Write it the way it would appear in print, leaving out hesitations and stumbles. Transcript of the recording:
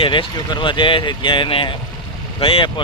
Rescue કરવા જાય છે ત્યાં એને કહીએ પણ.